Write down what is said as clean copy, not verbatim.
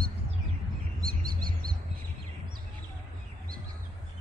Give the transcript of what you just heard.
(no speech)